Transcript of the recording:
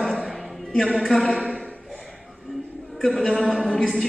Yang karib ke penyelamat Maurice.